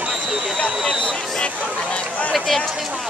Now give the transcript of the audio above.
Within 2 hours.